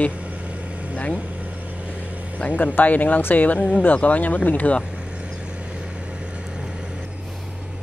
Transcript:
Đánh cần tay, đánh lăng xê vẫn được các bác nhá, vẫn bình thường.